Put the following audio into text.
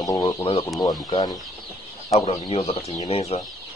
Ambavyo unaweza kununua dukani au kuna vingine unaweza kutengeneza.